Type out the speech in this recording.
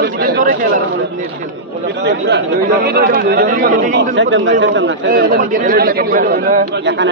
Net khel.